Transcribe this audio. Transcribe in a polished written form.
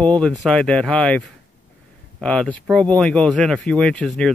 Hole inside that hive. This probe only goes in a few inches near